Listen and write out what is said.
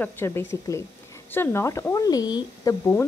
Structure basically. So not only the bone